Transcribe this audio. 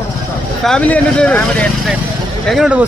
Family entertainer. എങ്ങനെയുണ്ട്?